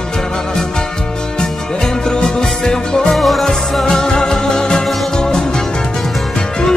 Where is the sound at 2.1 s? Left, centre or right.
Left.